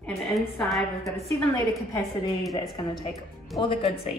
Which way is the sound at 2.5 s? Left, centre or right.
Centre.